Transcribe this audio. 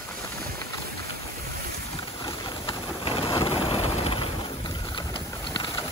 (no speech)